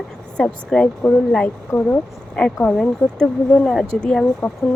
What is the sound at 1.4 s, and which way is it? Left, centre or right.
Speech, left.